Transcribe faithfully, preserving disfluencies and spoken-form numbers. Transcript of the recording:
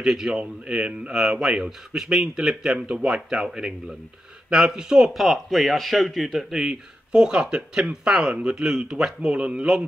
Ceredigion in uh, Wales, which means the Lib Dems are wiped out in England. Now, if you saw part three, I showed you that the forecast that Tim Farron would lose the Westmorland.